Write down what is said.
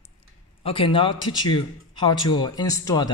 Okay, now I'll teach you how to install the